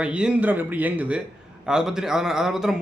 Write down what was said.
இயந்திரம் எப்படி இயங்குது, அதை பற்றின.